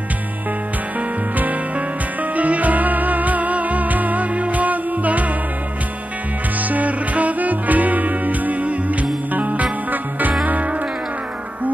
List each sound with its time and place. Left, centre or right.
2.3 s music: right
6.7 s music: right